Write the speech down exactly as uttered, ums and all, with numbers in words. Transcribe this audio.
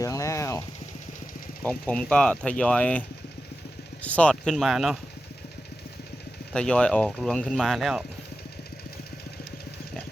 ลืองแล้ว ของผมก็ทยอย ซอดขึ้นมาเนาะ ทยอยออกรวงขึ้นมาแล้ว เนี่ย